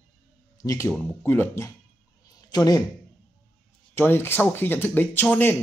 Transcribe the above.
Như kiểu là một quy luật nhé. Cho nên sau khi nhận thức đấy, cho nên.